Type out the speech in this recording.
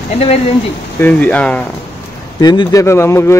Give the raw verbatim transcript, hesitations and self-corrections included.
എന്റെ പേര് രഞ്ജി. രഞ്ജി, ആ രഞ്ജി ചേട്ടൻ നമുക്ക്.